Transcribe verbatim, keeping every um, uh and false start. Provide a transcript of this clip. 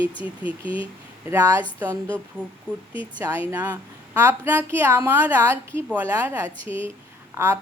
বেঁচে থেকে রাজদণ্ড ভোগ করতে চাই না। আপনাকে আমার আর কি বলার আছে?